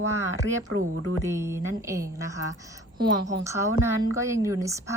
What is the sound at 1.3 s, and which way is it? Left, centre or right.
Speech, centre.